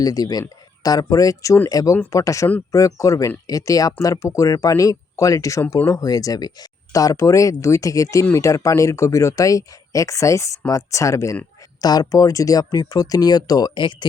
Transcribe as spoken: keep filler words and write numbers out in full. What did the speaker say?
দিবেন। তারপরে চুন এবং পটাশন প্রয়োগ করবেন, এতে আপনার পুকুরের পানি কোয়ালিটি সম্পূর্ণ হয়ে যাবে। তারপরে দুই থেকে তিন মিটার পানির গভীরতায় এক সাইজ মাছ ছাড়বেন। তারপর যদি আপনি প্রতিনিয়ত এক থেকে।